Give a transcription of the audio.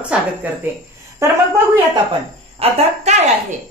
स्वागत करते. तर मग बघूयात आपण आता काय आहे.